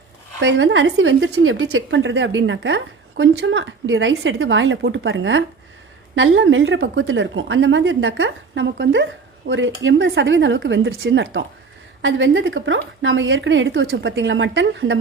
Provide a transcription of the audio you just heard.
இப்போ இது வந்து அரிசி வெந்துருச்சுன்னு எப்படி செக் பண்ணுறது அப்படின்னாக்கா, கொஞ்சமாக இப்படி ரைஸ் எடுத்து வாயில் போட்டு பாருங்கள். நல்லா மெல்ற பக்குவத்தில் இருக்கும். அந்த மாதிரி இருந்தாக்கா நமக்கு வந்து ஒரு 80% அளவுக்கு வெந்துருச்சுன்னு அர்த்தம். அது வெந்ததுக்கப்புறம் நாம் ஏற்கனவே எடுத்து வச்சோம் பார்த்தீங்களா மட்டன், அந்த